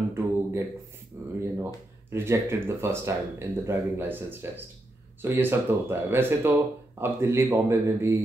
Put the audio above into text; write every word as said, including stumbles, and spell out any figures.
To get you know rejected the first time in the driving license test. So ये सब तो होता है। वैसे तो अब दिल्ली, बॉम्बे में भी।